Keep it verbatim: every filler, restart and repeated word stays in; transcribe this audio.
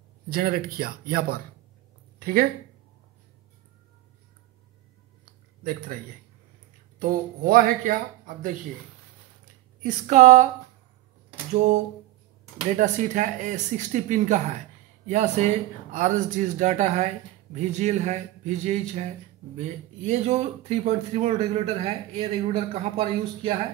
Generate किया यहाँ पर, ठीक है, देखते रहिए। तो हुआ है क्या, अब देखिए इसका जो डेटा शीट है ये सिक्सटी पिन का है। यहाँ से R S D S data है, V G L है, V G H है। ये जो three point three volt regulator है, ये रेगुलेटर कहाँ पर यूज़ किया है?